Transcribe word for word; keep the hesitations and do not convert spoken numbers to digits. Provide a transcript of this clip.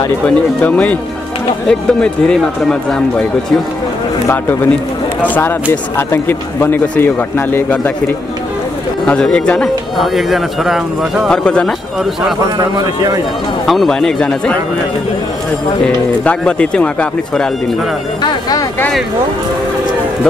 गाडी पनि एकदमै एकदमै धेरै मात्रामा जाम भएको थियो। बाटो पनि सारा देश आतङ्कित बनेको छ यो घटनाले गर्दाखेरि। हजुर, एकजना एकजना छोरा आउनुभएको छ, अर्कोजना अरू आउनु भएन एकजना चाहिँ। ए, दागबत्ती चाहिँ उहाँको आफ्नै छोराले दिनुभयो।